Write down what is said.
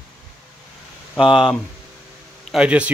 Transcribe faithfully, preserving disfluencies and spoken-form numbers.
Um, I just